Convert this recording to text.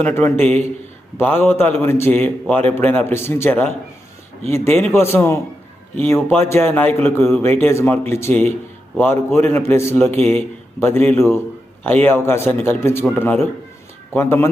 ఉన్నటువంటి భాగవతాల గురించి వారు ఎప్పుడైనా ప్రశ్నించారా? ఈ దేనికోసం ఈ ఉపాధ్యాయ నాయకులకు వెయిటేజ్ మార్కులు ఇచ్చి వారు కోరిన ప్లేసుల్లోకి బదిలీలు అయ్యే అవకాశాన్ని కల్పించుకుంటున్నారు? కొంతమంది.